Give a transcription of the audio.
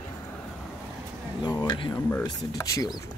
Lord have mercy, the children.